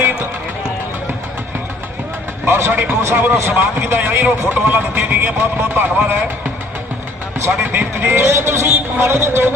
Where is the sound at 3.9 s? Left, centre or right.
Right.